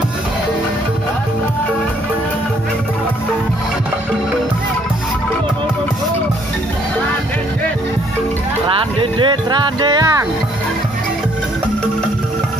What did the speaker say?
Randidit Randeang.